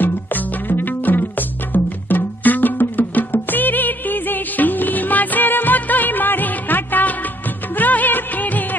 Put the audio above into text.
পিরিতি যে শিঙি মাছের মতোই মারে কাটা, গ্রহের ফেরে।